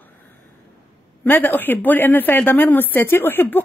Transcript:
ماذا أحب؟ لأن الفاعل ضمير مستتر. أحب.